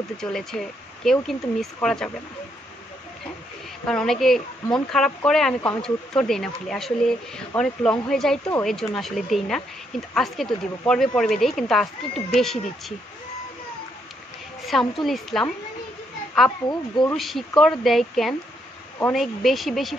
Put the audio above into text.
হতে চলেছে, কেউ কিন্তু মিস করা যাবে না। হ্যাঁ, কারণ অনেকে মন খারাপ করে, আমি কমেন্টে উত্তর দিই না বলে, আসলে অনেক লং হয়ে যায় তো এর জন্য আসলে দেই না, কিন্তু আজকে তো দিব, পর্বে পর্বে দেই, কিন্তু আজকে একটু বেশি দিচ্ছি। শামসুল ইসলাম আপু, গরু শিকড় দেয় কেন? অনেক বেশি বেশি।